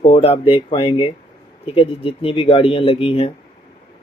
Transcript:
Report आप देख पाएंगे, ठीक है जी, जितनी भी गाड़ियाँ लगी हैं।